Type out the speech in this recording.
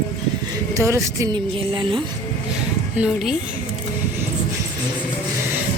ತೋರಿಸ್ತೀನಿ ನಿಮಗೆಲ್ಲನೂ ನೋಡಿ.